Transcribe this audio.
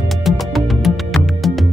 (no speech)